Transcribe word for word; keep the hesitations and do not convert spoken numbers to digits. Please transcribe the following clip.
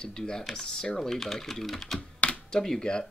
To do that necessarily, but I could do wget.